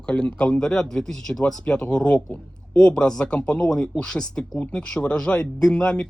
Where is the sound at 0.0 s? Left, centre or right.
Centre.